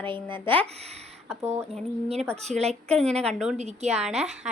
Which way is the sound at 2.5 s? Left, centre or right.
Right.